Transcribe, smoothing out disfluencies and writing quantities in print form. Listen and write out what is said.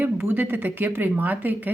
Будете таки приймати якесь.